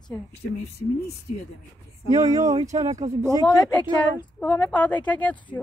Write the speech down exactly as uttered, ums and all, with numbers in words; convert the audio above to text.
Ki. İşte mevsimini istiyor demek ki. Yo yo, hiç alakası yok. Biz ekiyor Babam hep eker. tutuyorlar. Babam hep arada eker gene tutuyor.